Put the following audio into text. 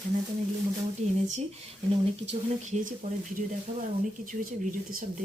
হ্যানা ত্যানা এগুলো মোটামুটি এনেছি, এনে অনেক কিছু ওখানে খেয়েছি, পরে ভিডিও দেখাবো। আর অনেক কিছু হয়েছে, ভিডিওতে সব।